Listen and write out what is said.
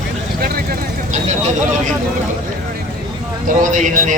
అని అంటే జరిగింది ఒకటి. తర్వాత ఈయన.